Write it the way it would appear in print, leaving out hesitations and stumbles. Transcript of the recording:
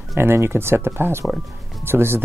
And then you can set the password. So this is